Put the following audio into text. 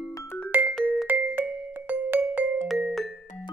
(no speech)